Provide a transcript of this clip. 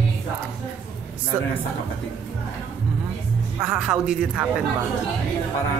Lalo na sa kapatid ko. How did it happen ba? Parang